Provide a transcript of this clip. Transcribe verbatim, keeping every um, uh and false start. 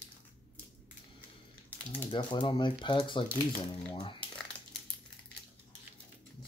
I definitely don't make packs like these anymore.